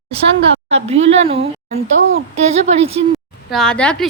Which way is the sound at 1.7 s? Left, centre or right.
Right.